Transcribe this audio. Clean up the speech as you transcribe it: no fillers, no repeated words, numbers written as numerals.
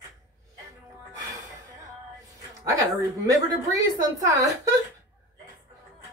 I gotta remember to breathe sometime.